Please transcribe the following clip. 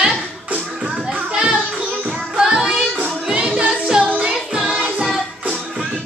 Let's go. Chloe, move those shoulders, my love.